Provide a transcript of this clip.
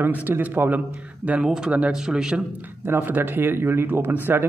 Having still this problem, then move to the next solution. Then after that, here you will need to open settings.